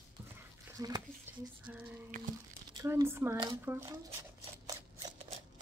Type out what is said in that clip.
Coming up this side. Go ahead and smile for me.